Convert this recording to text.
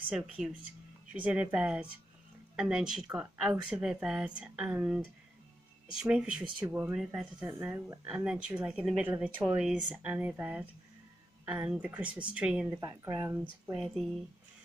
So cute. She was in her bed, and then she'd got out of her bed, and maybe she was too warm in her bed, I don't know. And then she was like in the middle of her toys and her bed, and the Christmas tree in the background where the